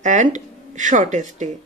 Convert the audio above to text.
and shortest day.